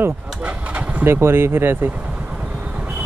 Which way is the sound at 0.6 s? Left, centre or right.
Right.